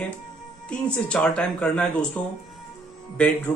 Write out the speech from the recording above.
3 से 4 टाइम करना है दोस्तों। बेडरूम।